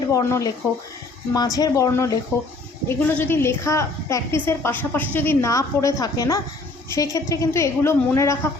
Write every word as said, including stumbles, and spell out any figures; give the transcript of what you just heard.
বর্ণ লেখো, মাঝের বর্ণ লেখো। এগুলো যদি লেখা প্র্যাকটিসের পাশাপাশি যদি না পড়ে থাকে না, সেক্ষেত্রে কিন্তু এগুলো মনে রাখা।